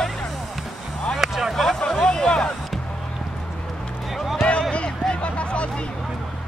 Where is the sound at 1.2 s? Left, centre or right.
Centre.